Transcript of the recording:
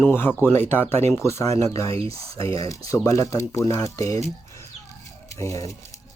Kinuha ko na itatanim ko sana, guys. Ayan. So balatan po natin. Ayan.